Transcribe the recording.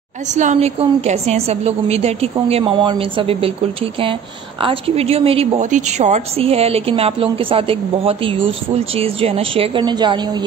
अस्सलाम वालेकुम, कैसे हैं सब लोग? उम्मीद है ठीक होंगे। मामा और मिनसा भी बिल्कुल ठीक हैं। आज की वीडियो मेरी बहुत ही शॉर्ट सी है, लेकिन मैं आप लोगों के साथ एक बहुत ही यूज़फुल चीज़ जो है ना शेयर करने जा रही हूँ।